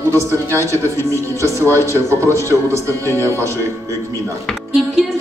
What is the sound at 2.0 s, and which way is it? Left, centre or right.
Speech, right.